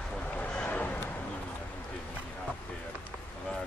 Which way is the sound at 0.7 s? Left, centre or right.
Left.